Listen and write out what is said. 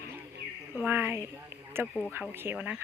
ไหว้เจ้าปู่เขาเขียวนะคะ